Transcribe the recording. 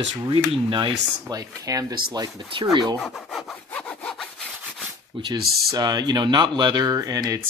This really nice, like canvas-like material, which is, you know, not leather, and it's